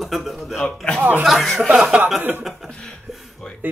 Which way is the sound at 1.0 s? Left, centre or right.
Right.